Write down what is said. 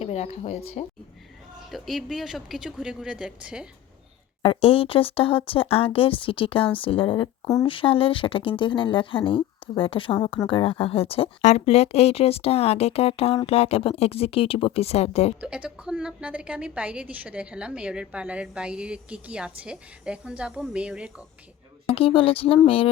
রাখা হয়েছে। তো ইবিও সব কিছু ঘুরে ঘুরে দেখছে। আর এই ড্রেসটা হচ্ছে আগের সিটি কাউন্সিলরের, কোন সালের সেটা কিন্তু এখানে লেখা নেই, তবে এটা সংরক্ষণ করে রাখা হয়েছে। আর ব্ল্যাক এই ড্রেসটা আগেকার টাউন ক্লার্ক এবং এক্সিকিউটিভ অফিসারদের। তো এতক্ষণ আপনাদেরকে আমি বাইরের দৃশ্য দেখালাম, মেয়রের পার্লারের বাইরে কি কি আছে। এখন যাব মেয়রের কক্ষে। আগেই বলেছিলাম মেয়রের।